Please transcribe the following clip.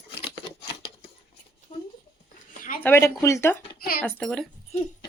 তবে এটা খুলতো আস্তে করে।